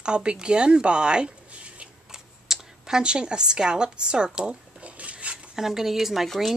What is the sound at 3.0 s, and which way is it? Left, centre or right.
Speech, centre.